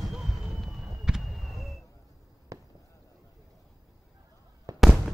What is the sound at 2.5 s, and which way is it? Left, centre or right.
Fireworks, right.